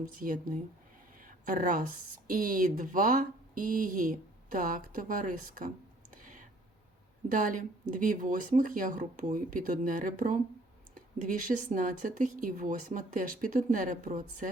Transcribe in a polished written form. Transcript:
З'єдную. Раз, і два, і гі. Так, товариска. Далі 2 восьмих я групую під одне ребро, 2 шістнадцятих і восьма теж під одне ребро. Це